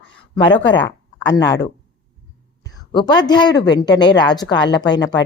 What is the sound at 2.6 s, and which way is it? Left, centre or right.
A woman's voice, centre.